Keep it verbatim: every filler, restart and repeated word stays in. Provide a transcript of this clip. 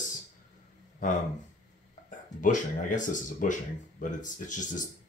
Um, bushing, I guess this is a bushing, but it's, it's just this.